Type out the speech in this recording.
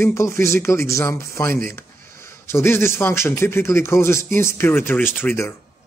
Simple physical exam finding. So this dysfunction typically causes inspiratory stridor.